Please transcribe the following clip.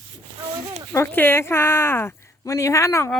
เอาไว้ให้หน่อย โอเคค่ะมื้อนี้พาน้อง